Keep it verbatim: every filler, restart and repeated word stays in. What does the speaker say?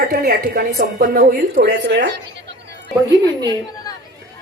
या ठिकाणी संपन्न होईल थोड्याच वेळात. भगिनींनी.